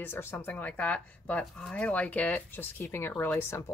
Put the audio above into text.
Or something like that, but I like it just keeping it really simple.